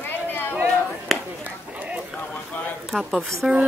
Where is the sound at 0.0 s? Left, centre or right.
Left.